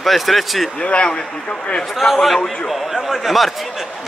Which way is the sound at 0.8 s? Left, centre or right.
Left.